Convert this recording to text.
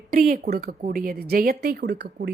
வெற்றியை கொடுக்கக்கூடியது, ஜெயத்தை கொடுக்கக்கூடிய.